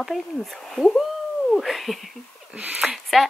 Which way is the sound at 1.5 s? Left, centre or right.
Centre.